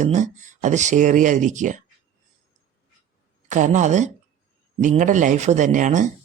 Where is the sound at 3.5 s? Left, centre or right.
Right.